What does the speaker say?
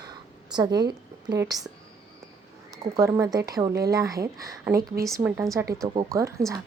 सगळे प्लेट्स कुकरमध्ये ठेवलेले आहेत आणि एक 20 मिनिटांसाठी तो कुकर झाकून.